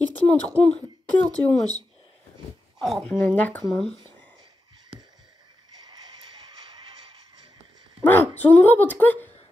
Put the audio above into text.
Heeft iemand gewoon gekild, jongens. Oh, mijn nek, man. Ah, zo'n robot. Ik.